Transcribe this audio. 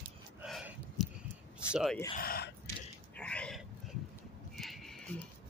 So yeah.